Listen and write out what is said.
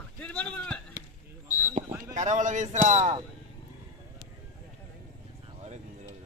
கரவலை வீசுறா.